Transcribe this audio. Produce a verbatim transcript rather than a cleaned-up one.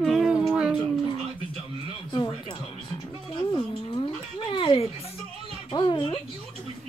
Rabbits. Oh.